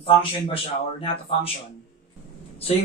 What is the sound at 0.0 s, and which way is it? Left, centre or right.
A man's voice, left.